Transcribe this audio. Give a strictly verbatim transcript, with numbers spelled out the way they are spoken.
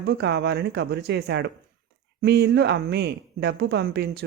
డబ్బు కావాలని కబురు చేశాడు. మీ ఇల్లు అమ్మి డబ్బు పంపించు.